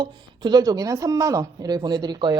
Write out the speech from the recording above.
두절종이는 3만원 이렇게 보내드릴 거예요.